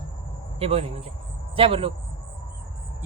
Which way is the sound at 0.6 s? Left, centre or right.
Right.